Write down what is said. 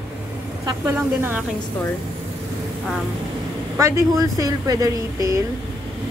Sakto lang din ang aking store. Pwede wholesale, pwede retail.